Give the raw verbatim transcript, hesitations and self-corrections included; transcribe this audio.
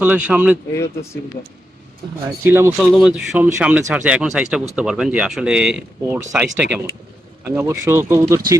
সামনে এই হচ্ছে সিলভার। হ্যাঁ, চিলা মুসালদমের সামনে ছাড়ছে, এখন সাইজটা বুঝতে পারবেন যে আসলে ওর সাইজটা কেমন। আমি অবশ্য কবুতর চিনি।